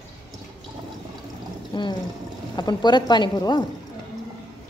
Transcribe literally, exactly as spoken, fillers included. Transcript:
हम्म. आपण परत पाणी भरू. हां.